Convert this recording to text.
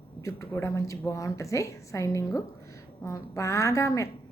జుట్టు కూడా మంచి బాగుంటుంది, షైనింగు బాగా.